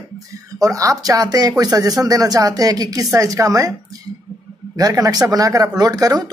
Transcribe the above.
और आप चाहते हैं, कोई सजेशन देना चाहते हैं कि किस साइज का मैं घर का नक्शा बनाकर अपलोड करूं, तो।